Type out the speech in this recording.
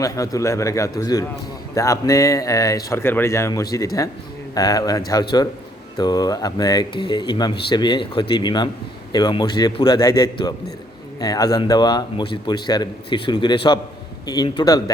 রহমতুল্লাহ বারাকাতুহু। হুজুর, তা আপনি সরকার বাড়ি জামে মসজিদ এটা ঝাউচর, তো আপনাকে ইমাম হিসেবে খতিব ইমাম এবং মসজিদের পুরা দায় দায়িত্ব আপনার, হ্যাঁ, আজান দেওয়া, মসজিদ পরিষ্কার থেকে শুরু করে সব ইন টোটাল।